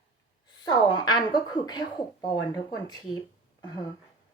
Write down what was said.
สองอันก็คือแค่6ปอนด์ทุกคน cheap อือฮะ